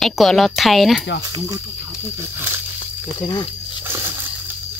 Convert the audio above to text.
Ai của lọt thầy nè. Thế nào?